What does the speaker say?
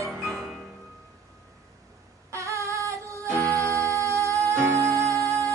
At last.